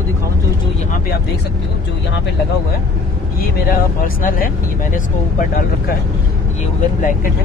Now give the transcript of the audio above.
दिखाऊं तो जो यहाँ पे आप देख सकते हो, जो यहाँ पे लगा हुआ है, ये मेरा पर्सनल है, ये मैंने इसको ऊपर डाल रखा है, ये वुलन ब्लैंकेट है।